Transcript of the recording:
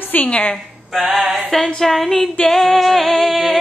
Singer. Bright sunshiny day.